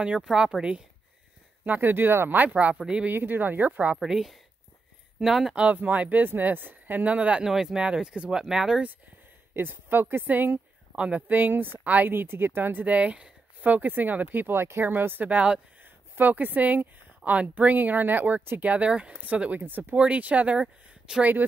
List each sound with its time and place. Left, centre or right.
0.0 s speech: centre
1.6 s speech: right
4.0 s speech: centre
5.5 s speech: centre
5.8 s speech: right
7.4 s speech: centre
9.5 s speech: right
11.0 s speech: right
12.1 s speech: right
13.6 s speech: right
15.2 s speech: right
15.8 s speech: right
18.6 s speech: right
21.2 s speech: right